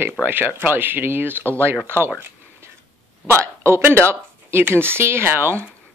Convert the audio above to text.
Paper. I probably should have used a lighter color. But opened up, you can see how